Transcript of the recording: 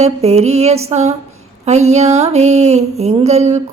பெரியசா ஐயாவே எங்கள்.